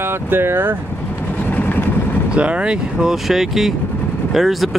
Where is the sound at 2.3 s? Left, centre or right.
Right.